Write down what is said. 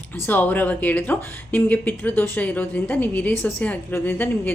So ಅವ್ರು ಅವಾಗ ಹೇಳಿದ್ರು, ನಿಮಗೆ ಪಿತೃದೋಷ ಇರೋದ್ರಿಂದ, ನೀವು ಹಿರಿ ಸೊಸೆ ಆಗಿರೋದ್ರಿಂದ ನಿಮಗೆ.